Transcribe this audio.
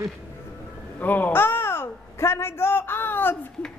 Oh. Oh, can I go out?